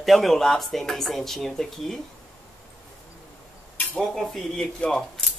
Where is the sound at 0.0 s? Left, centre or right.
Centre.